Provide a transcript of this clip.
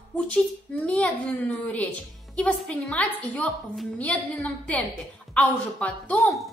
Учить медленную речь и воспринимать ее в медленном темпе, а уже потом